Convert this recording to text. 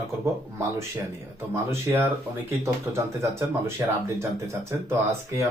করব মালয়েশিয়া নিয়ে। তো মালয়েশিয়ার অনেকেই তথ্য জানতে চাচ্ছেন, মালয়েশিয়ার আপডেট জানতে চাচ্ছেন। তো আজকে